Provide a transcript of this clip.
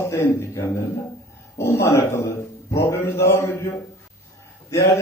Hastayım dedik kendilerine. Onunla alakalı problemimiz devam ediyor. Diğer